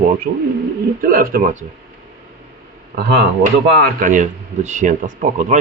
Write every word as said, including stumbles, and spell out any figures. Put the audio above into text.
Włączył i, i tyle w temacie. Aha, ładowarka nie dociśnięta, spoko.